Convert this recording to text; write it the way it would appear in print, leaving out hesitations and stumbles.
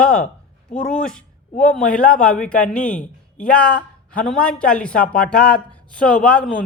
पुरुष व महिला भाविकांनी या हनुमान चालिसा पाठात सहभाग नोंद.